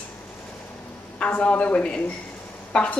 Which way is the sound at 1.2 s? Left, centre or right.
Left.